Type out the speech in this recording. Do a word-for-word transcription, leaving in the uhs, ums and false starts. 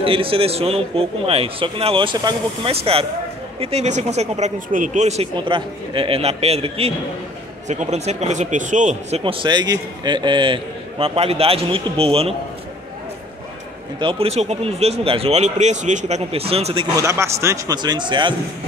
Eles selecionam um pouco mais. Só que na loja você paga um pouquinho mais caro. E tem vezes que você consegue comprar com os produtores, você encontrar é, é, na pedra aqui, você comprando sempre com a mesma pessoa, você consegue é, é, uma qualidade muito boa, né? Então por isso que eu compro nos dois lugares. Eu olho o preço, vejo que está compensando, você tem que rodar bastante quando você vem no Ceasa.